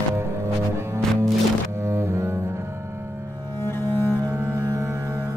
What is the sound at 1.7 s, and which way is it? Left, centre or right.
Double bass, right.